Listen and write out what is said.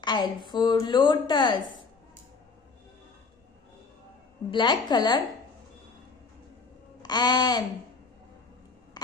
L for lotus. Black color. M.